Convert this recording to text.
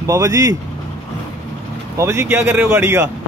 बाबा जी, बाबा जी क्या कर रहे हो गाड़ी का?